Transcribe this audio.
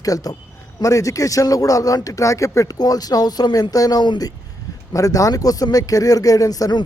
వెళ్తాం. మరి ఎడ్యుకేషన్లో కూడా అలాంటి ట్రాకే పెట్టుకోవాల్సిన అవసరం ఎంతైనా ఉంది. మరి దానికోసమే కెరియర్ గైడెన్స్ అని.